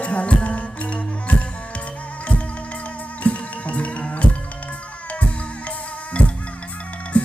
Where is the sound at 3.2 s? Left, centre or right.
Left.